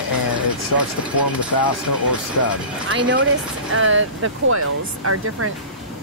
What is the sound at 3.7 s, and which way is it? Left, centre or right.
Speech, right.